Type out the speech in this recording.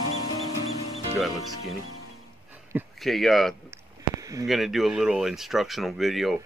Do I look skinny? Okay, I'm going to do a little instructional video.